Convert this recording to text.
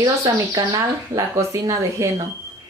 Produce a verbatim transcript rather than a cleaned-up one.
Bienvenidos a mi canal La Cocina de Geno.